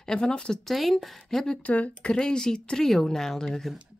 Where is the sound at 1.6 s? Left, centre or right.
Left.